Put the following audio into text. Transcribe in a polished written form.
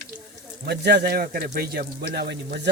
મજા જ આવ્યા કરે ભજીયા બનાવવાની મજા.